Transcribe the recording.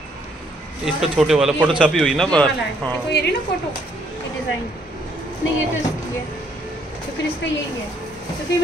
इसका छोटे वाला फोटो छापी हुई ना बाहर। हाँ देखो ये रही ना फोटो, ये डिजाइन नहीं, ये तो इसकी है, तो फिर इसका यही है। तो फिर।